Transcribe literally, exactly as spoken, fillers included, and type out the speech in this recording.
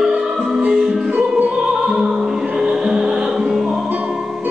Другое.